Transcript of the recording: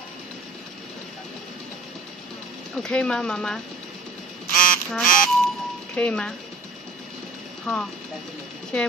OK 吗，妈妈？啊，可以吗？好，现在。